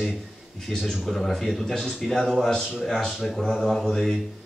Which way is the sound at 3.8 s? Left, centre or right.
Centre.